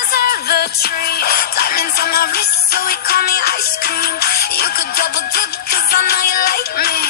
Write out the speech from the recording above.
Deserve a treat. Diamonds on my wrist, so he call me ice cream. You could double dip, 'cause I know you like me.